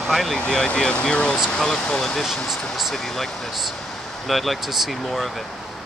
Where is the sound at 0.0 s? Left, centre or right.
Centre.